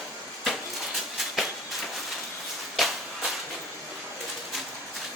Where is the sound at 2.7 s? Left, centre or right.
Centre.